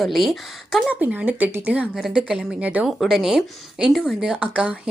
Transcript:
சொல்லி கண்ணா பின்னான்னு திட்டிட்டு அங்கிருந்து கிளம்பினதும் உடனே இந்து வந்து அக்கா.